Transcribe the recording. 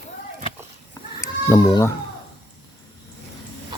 Namunga.